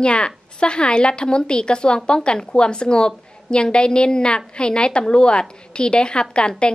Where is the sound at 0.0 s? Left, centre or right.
Left.